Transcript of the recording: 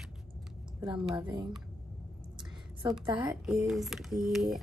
that I'm loving. So that is the